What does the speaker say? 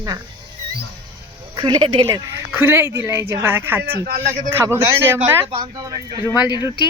না, খুলে দিল, খুলেই দিল। এই যে ভাই খাচ্ছি, খাবো হচ্ছে আমরা রুমালি রুটি।